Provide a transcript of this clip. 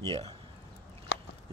Yeah.